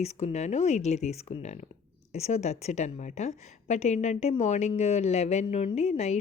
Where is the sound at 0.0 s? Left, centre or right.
Left.